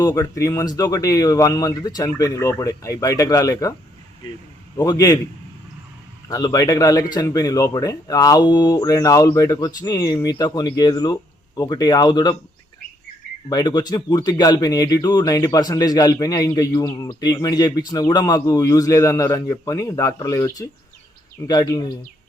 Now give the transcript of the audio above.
ఒకటి 3 మంత్స్ది, ఒకటి 1 మంత్ది చనిపోయినాయి లోపడే. అవి బయటకు రాలేక, ఒక గేది వాళ్ళు బయటకు రాలేక చనిపోయినాయి లోపడే. ఆవు 2 ఆవులు బయటకు వచ్చినాయి, మిగతా కొన్ని గేదెలు, ఒకటి ఆవు దూడ బయటకు వచ్చి పూర్తిగా కాలిపోయినాయి. 80 to 90% కాలిపోయినాయి. ఇంకా ట్రీట్మెంట్ చేయించినా కూడా మాకు యూజ్ లేదన్నారు అని చెప్పని డాక్టర్లు వచ్చి ఇంకా వాటిని.